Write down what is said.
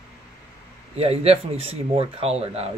Yeah, you definitely see more color now.